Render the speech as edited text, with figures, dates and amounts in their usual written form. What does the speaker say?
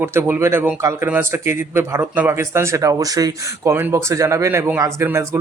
করতে ভুলবেন। এবং কালকের ম্যাচটা কে জিতবে, ভারত না পাকিস্তান, সেটা অবশ্যই কমেন্ট বক্সে জানাবেন। এবং আজকের ম্যাচগুলো।